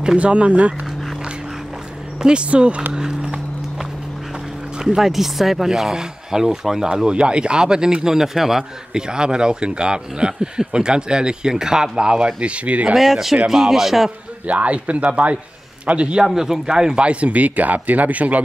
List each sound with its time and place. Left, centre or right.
0.2 s speech: right
2.2 s speech: right
2.9 s run: centre
4.9 s speech: centre
6.9 s speech: right
8.9 s speech: centre
12.9 s speech: centre
14.5 s speech: right
16.3 s speech: centre
17.0 s speech: right